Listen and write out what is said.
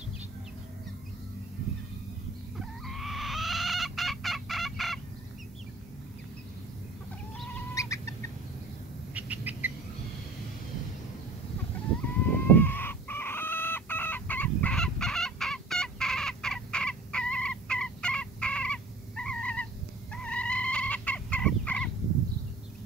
(no speech)